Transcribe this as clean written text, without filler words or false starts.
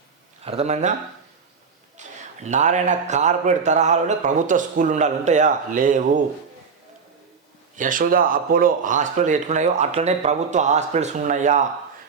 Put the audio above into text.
అర్థమైందా? నారాయణ కార్పొరేట్ తరహాలోనే ప్రభుత్వ స్కూళ్ళు ఉండాలి. ఉంటాయా? లేవు. యశోద, అపోలో హాస్పిటల్ ఎట్లున్నాయో అట్లనే ప్రభుత్వ హాస్పిటల్స్ ఉన్నాయా?